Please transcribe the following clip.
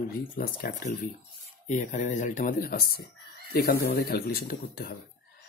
V plus capital V, এই আকারের result আমাদের আসছে। তো এখান থেকে আমাদের ক্যালকুলেশনটা করতে হবে।